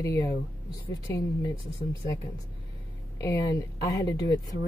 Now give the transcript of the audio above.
Video. It was 15 minutes and some seconds. And I had to do it 3